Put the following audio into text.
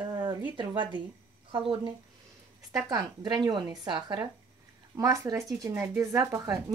Литр воды холодный, стакан граненый сахара, масло растительное без запаха.